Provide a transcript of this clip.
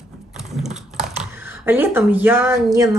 Летом я не